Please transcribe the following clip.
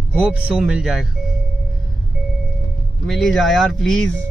Hope so मिल जाएगा, मिल ही जाए यार प्लीज।